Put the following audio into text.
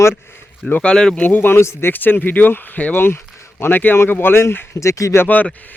আমার লোকালের বহু মানুষ দেখছেন ভিডিও এবং অনেকে আমাকে বলেন যে কি ব্যাপার,